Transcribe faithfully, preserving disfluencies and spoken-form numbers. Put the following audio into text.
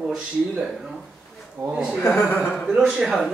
我洗了，哦，cái lúc xí.